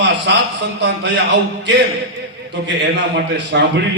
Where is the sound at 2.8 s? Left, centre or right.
Right.